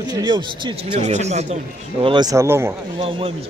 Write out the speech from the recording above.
68 68 ما عطاونيش. والله يسهل الأمور. اللهم امين.